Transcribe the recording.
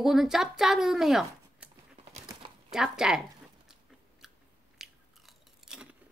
이거는 짭짜름해요. 짭짤.